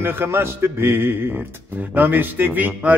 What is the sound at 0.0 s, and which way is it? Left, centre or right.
Music, right.